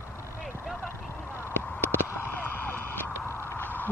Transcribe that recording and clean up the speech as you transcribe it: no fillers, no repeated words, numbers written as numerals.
Hey, no bucking.